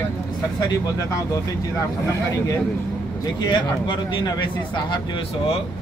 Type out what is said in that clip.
सरसरी बोल देता हूँ, दो तीन चीज़ आप ख़त्म करेंगे। देखिए, अकबरुद्दीन ओवैसी साहब जो है सो।